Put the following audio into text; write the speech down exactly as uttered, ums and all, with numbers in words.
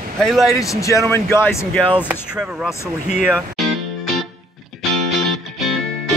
Hey ladies and gentlemen, guys and gals, it's Trevor Russell here.